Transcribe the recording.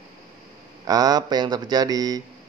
Apa yang terjadi?